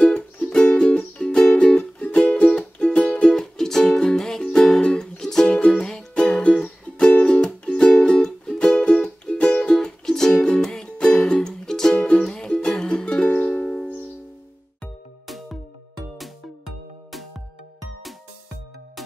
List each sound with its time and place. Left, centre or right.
0.4 s music: centre
3.3 s music: centre
5.6 s music: left
5.9 s music: centre
11.9 s music: left
15.2 s music: centre